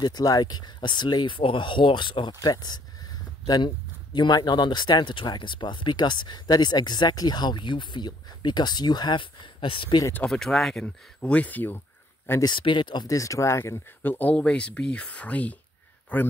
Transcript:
Like a slave or a horse or a pet, then you might not understand the Dragon's Path, because that is exactly how you feel, because you have a spirit of a dragon with you, and the spirit of this dragon will always be free.